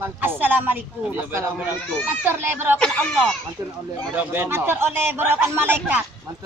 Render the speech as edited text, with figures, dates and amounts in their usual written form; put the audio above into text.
Assalamualaikum. Assalamualaikum. Mandhâr ollè barokah Allah. Mandhâr ollè barokah malaikat.